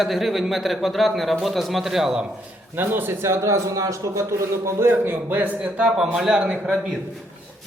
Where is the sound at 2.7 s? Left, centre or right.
Right.